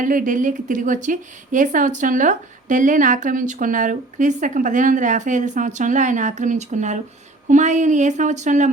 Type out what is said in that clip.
మళ్ళీ ఢిల్లీకి తిరిగి వచ్చి ఏ సంవత్సరంలో ఢిల్లీని ఆక్రమించుకున్నారు? క్రీస్తు శకం 1555 సంవత్సరంలో ఆయన ఆక్రమించుకున్నారు. హుమాయూన్ ఏ సంవత్సరంలో